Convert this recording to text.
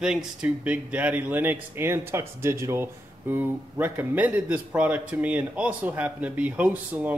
Thanks to Big Daddy Linux and TuxDigital, who recommended this product to me and also happen to be hosts along